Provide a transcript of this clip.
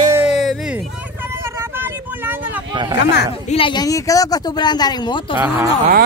Jenny. Cama, y la Jenny quedó acostumbrada a andar en moto, ¿sí o no?